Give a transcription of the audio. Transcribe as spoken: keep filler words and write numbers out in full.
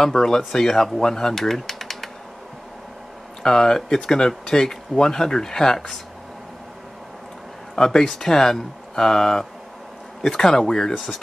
Number, let's say you have one hundred. Uh, it's gonna take one hundred hex. Uh, base ten, uh, it's kinda weird. It's a